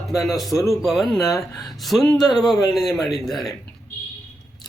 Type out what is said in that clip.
ಸ್ವರೂಪವನ್ನು ಸುಂದರವ ವರ್ಣನೆ ಮಾಡಿದ್ದಾರೆ.